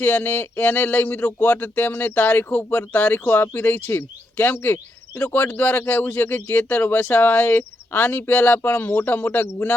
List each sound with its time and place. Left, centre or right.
0.0 s speech: left